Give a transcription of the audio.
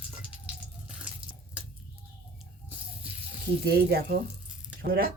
কি দেই দেখো বন্ধুরা।